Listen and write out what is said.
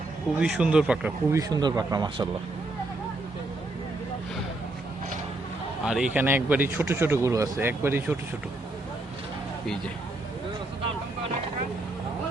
খুবই সুন্দর পাকড়া, খুবই সুন্দর পাকড়া মাশাআল্লাহ। আর এখানে একবারই ছোট ছোট গরু আছে, একবারই ছোট ছোট। এই যে।